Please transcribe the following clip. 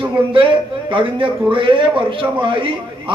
കൊണ്ട് കഴിഞ്ഞ കുറേ വർഷമായി.